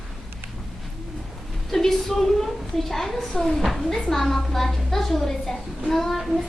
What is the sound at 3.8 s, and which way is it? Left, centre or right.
A woman's voice, centre.